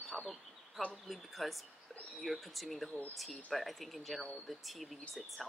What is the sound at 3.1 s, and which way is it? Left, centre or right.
Speech, centre.